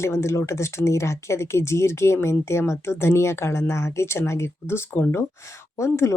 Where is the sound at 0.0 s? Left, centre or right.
Left.